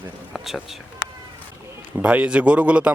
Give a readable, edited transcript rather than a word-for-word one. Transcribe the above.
আচ্ছা আচ্ছা। ভাই, এই যে গরুগুলো তো।